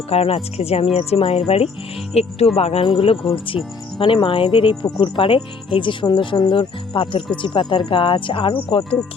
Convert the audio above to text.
কারণ আজকে যে আমি আছি মায়ের বাড়ি, একটু বাগানগুলো ঘুরছি। মানে মায়েদের এই পুকুর পাড়ে এই যে সুন্দর সুন্দর পাথরকুচি পাতার গাছ, আরও কত।